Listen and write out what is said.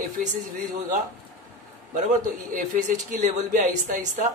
FSH release होगा, बराबर। तो FSH की लेवल भी आहिस्ता आहिस्ता।